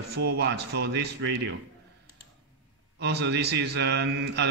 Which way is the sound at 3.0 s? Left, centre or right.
Right.